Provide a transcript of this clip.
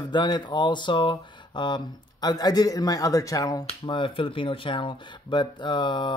I've done it also. I did it in my other channel, my Filipino channel, but.